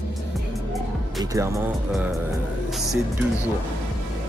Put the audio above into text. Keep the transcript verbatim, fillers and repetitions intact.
Et clairement, euh, ces deux jours.